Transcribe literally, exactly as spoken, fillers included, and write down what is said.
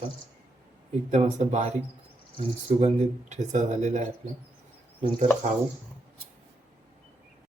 एकदम असं बारीक आणि सुगंधित ठेचा झालेला आहे आपला. नंतर खाऊ.